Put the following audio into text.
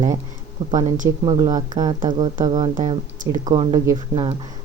ಪಾಪ ನನ್ನ ಚಿಕ್ಕ ಮಗಳು ಅಕ್ಕ ತಗೋ ತಗೋ ಅಂತ ಹಿಡ್ಕೊಂಡು ಗಿಫ್ಟ್ನ.